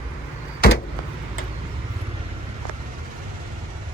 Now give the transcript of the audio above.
(no speech)